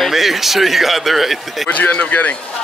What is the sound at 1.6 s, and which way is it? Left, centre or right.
Speech, left.